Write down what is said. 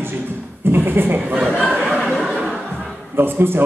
Žid. Dobre. No, skúste.